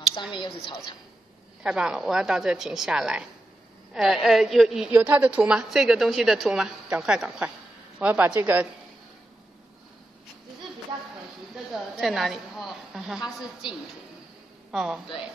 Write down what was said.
上面又是操场。太棒了，我要到这停下来。有它的图吗？这个东西的图吗？赶快赶快，我要把这个。只是比较可惜，这个在哪里？时候它是净土。哦。对。